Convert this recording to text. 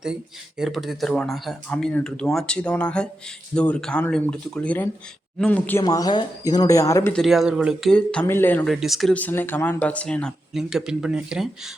ஏற்படுத்தி தருவானாக. ஆமீன் என்று துஆ செய்தவனாக இந்த ஒரு காணொளி முடித்துக் கொள்கிறேன். இன்னும் முக்கியமாக இதனுடைய அரபி தெரியாதவர்களுக்கு தமிழில் என்னுடைய டிஸ்கிரிப்ஷன்லேயும் கமெண்ட் பாக்ஸ்லேயும் நான் லிங்கை பின் பண்ணி வைக்கிறேன்.